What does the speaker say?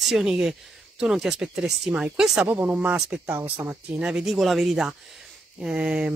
Che tu non ti aspetteresti mai. Questa proprio non me l'aspettavo stamattina, vi dico la verità.